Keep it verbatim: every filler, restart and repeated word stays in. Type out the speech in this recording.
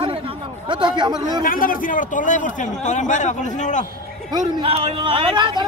তো কি আমার লয়ে কান্দা পড়ছি না, তলায় পড়ছি আমি, তলায় বাইরে পড়ছি না ওরা। না।